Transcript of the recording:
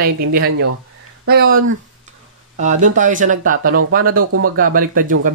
Naintindihan nyo. Ngayon, doon tayo sa nagtatanong, paano daw kung magkabaliktad yung